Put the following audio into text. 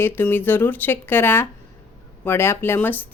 तुम्ही जरूर चेक करा. वड्या आपल्या मस्त.